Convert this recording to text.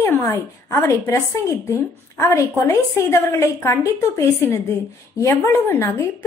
அவரை பிரசங்கித்து அவரை கொலை செய்தவர்களை கண்டித்து பேசினது எவ்வளவு நகைப்பு.